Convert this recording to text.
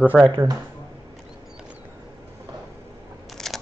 Refractor.